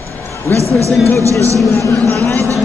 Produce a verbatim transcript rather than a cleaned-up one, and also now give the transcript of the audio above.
Wrestlers and coaches, you have five.